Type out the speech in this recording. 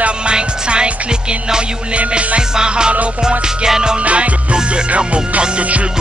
I maintain. Clicking on you lemon lanes, my hollow points got no name. Load the ammo, cock the trigger.